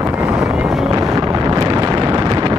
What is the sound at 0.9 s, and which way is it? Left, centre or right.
Wind noise, right.